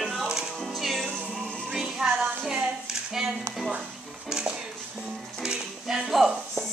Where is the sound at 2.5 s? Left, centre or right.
Centre.